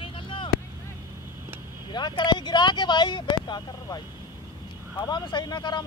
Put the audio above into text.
गिरा कराइए, गिरा के भाई। बे क्या कर रहे भाई, हवा में सही ना करा।